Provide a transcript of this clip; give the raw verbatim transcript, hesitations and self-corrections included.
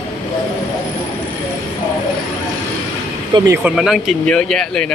ก็มีคนมานั่งกินเยอะแยะเลยนะ